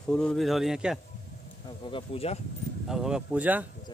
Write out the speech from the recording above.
फूल वूल भी धो लिए क्या? अब होगा पूजा। अब होगा पूजा।